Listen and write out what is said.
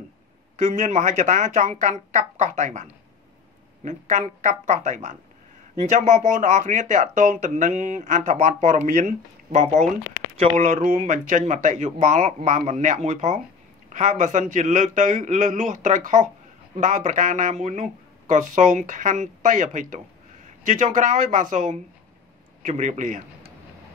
គឺមានមហិច្ឆតាចង់កាន់កាប់កោះតៃវ៉ាន់ នឹងកាន់កាប់កោះតៃវ៉ាន់។ អញ្ចឹងបងប្អូនទាំងអស់គ្នា តាក់ទងទៅនឹងអត្ថបទព័ត៌មាន បងប្អូនចូលរួមបញ្ចេញមតិយោបល់បានម្នាក់មួយផង ហើយបើសិនជាលើកទៅលើសលួសត្រូវខុសដោយប្រការណាមួយនោះ ក៏សូមខន្តីអភ័យទោស។ ជាចុងក្រោយ បាទ សូមជម្រាបលា។